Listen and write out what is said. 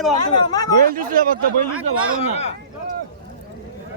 बैल दिसतोय फक्त, बैल दिसतोय, भागव ना.